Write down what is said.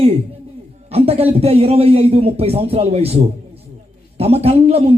అంత కలిపితే 25-30 సంవత్సరాల వయసు. తమ కళ్ళ ముందు.